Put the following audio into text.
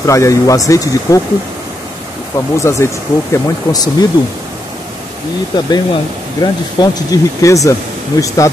Extrai aí o azeite de coco, o famoso azeite de coco, que é muito consumido e também uma grande fonte de riqueza no estado.